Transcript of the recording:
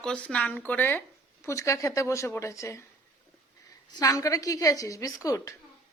স্নান করে ফুচকা খেতে বসে পড়েছে। স্নান করে কি খেয়েছিস? বিস্কুট?